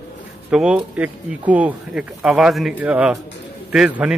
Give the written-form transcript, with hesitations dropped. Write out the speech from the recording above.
तो वो एक इको, एक आवाज़ तेज़ ध्वनि।